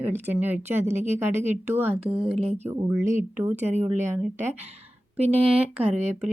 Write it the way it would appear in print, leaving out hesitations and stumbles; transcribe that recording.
വെളിച്ചെണ്ണ ഒഴിച്ചു, അതിലേക്ക് കടുകിട്ടു, അതിലേക്ക് ഉള്ളി ഇട്ടു, ചെറിയ ഉള്ളിയാണ് ഇട്ടത്. പിന്നെ കറിവേപ്പില.